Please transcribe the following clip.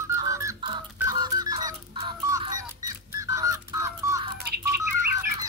(no speech)